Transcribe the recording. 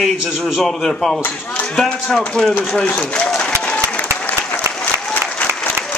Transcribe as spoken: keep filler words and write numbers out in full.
AIDS as a result of their policies. That's how clear this race is.